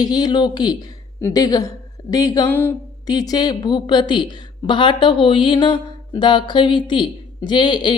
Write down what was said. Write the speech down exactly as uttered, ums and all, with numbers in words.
लोकी दिगंतीचे भूपती भाट होईन दाखविती. जे.